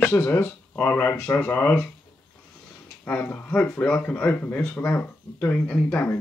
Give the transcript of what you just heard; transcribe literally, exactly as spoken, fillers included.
Scissors. I ran scissors. And hopefully I can open this without doing any damage.